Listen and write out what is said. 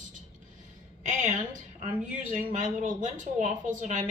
And I'm using my little lentil waffles that I